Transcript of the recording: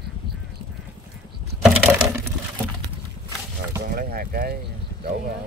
Rồi con lấy hai cái đổ vào.